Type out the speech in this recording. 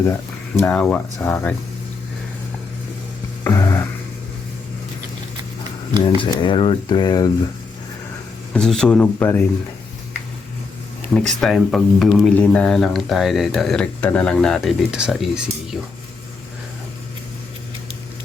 Naawa sa akin. Ayan, sa error 12. Nasusunog pa rin. Next time, pag bumili na lang tayo dito, rekta na lang natin dito sa ECU.